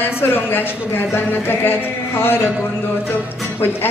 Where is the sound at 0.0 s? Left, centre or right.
Left.